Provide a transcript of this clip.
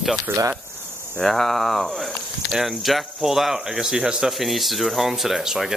Up for that. Yeah. And Jack pulled out. I guess he has stuff he needs to do at home today, so I guess.